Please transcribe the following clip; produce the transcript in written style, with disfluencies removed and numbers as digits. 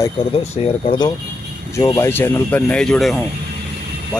Like कर दो, share कर दो। जो भाई चैनल पर नए जुड़े हों।